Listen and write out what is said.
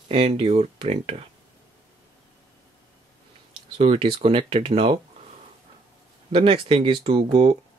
and your printer. So it is connected now. The next thing is to go